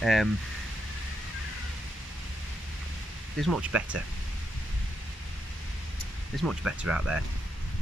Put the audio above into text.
There's much better. There's much better out there.